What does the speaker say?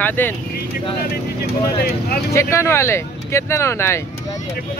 سادے؟ چکن والے۔ کتنے نا ہونا ہے؟